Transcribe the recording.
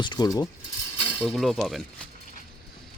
Post করব, ওইগুলোও পাবেন।